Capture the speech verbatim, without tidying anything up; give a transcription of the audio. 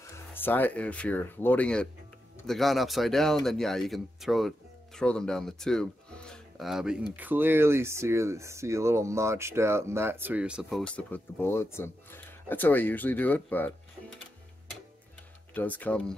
Side, if you're loading it, the gun upside down, then yeah, you can throw throw them down the tube. Uh, but you can clearly see, see a little notched out, and that's where you're supposed to put the bullets. And that's how I usually do it, but it does come.